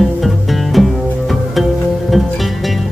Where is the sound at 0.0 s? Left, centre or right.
Centre.